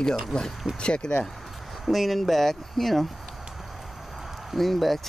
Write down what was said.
You go, look, check it out. Leaning back, you know. Leaning back.